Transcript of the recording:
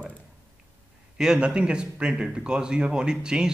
Here nothing gets printed because you have only changed